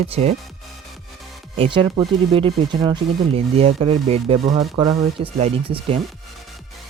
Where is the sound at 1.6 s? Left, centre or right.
Right.